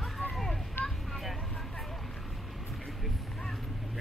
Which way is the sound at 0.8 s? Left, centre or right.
Left.